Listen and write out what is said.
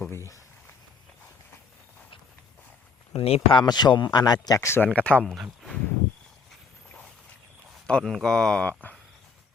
วันนี้พามาชมอาณาจักรสวนกระท่อมครับ ต้นก็